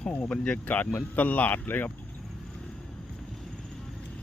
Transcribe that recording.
โอ้บรรยากาศเหมือนตลาดเลยครับ